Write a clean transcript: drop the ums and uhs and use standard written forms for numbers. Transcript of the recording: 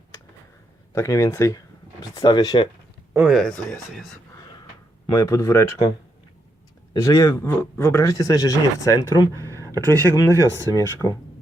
Tak mniej więcej przedstawia się. O Jezu, Jezu, Jezu. Moje podwóreczko. Żyję, wyobraźcie sobie, że żyję w centrum, a czuję się, jakbym na wiosce mieszkał.